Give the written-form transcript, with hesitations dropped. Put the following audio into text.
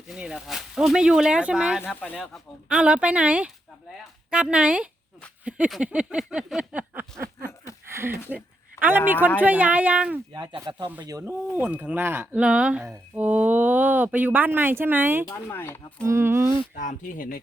ที่นี่แล้วครับ โอ้ไม่อยู่แล้วใช่ไหม บ๊ายบายนะครับไปแล้วครับผม เอาเหรอไปไหน กลับแล้ว กลับไหน เอาแล้วมีคนช่วยย้ายยัง ย้ายจากกระท่อมไปอยู่นู่นข้างหน้า เหรอ เออ โอ้ไปอยู่บ้านใหม่ใช่ไหม อยู่บ้านใหม่ครับผม อืม ตามที่เห็นใน